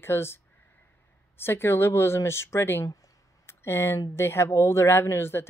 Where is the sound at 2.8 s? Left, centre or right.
Left.